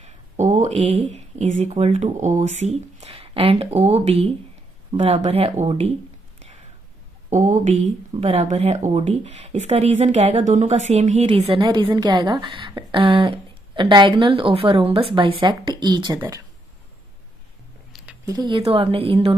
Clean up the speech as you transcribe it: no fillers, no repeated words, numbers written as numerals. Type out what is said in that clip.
OA is equal to OC and OB बराबर है OD, OB बराबर है OD। इसका रीजन क्या आएगा, दोनों का सेम ही रीजन है। रीजन क्या आएगा, diagonal of a rhombus bisect each other. ठीक है, ये तो आपने इन दोनों।